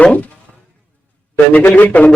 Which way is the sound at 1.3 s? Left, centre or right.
Left.